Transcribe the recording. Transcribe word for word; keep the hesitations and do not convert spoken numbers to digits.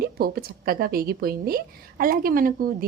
పోపు చక్కగా వేగిపోయింది. అలాగే మనకు.